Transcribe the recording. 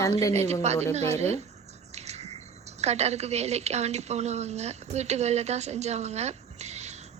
நந்தினி இவங்களோட பேர். கட்டாருக்கு வேலைக்கு ஆண்டி போனவங்க, வீட்டு வேலை தான் செஞ்சவங்க.